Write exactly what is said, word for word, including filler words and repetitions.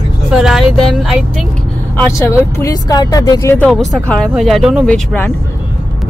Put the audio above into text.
Ferrari, then I think, আচ্ছা, ওই police কারটা দেখলে তো অবস্থা খারাপ হয়ে যায়। I don't know which brand.